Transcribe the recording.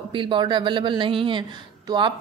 पील powder available नहीं है तो आप